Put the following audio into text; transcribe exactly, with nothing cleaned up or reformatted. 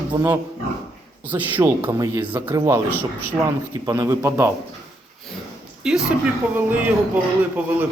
Воно защолками є, закривали, щоб шланг, типа, не випадав. І собі повели його, повели, повели.